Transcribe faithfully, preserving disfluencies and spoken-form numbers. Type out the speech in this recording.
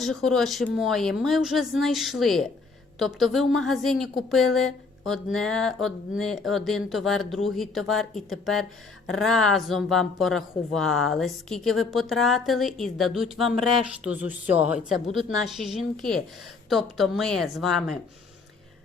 Отже, хороші мої, ми вже знайшли. Тобто ви в магазині купили одне, одне, один товар, другий товар, і тепер разом вам порахували, скільки ви потратили, і дадуть вам решту з усього. І це будуть наші жінки. Тобто ми з вами.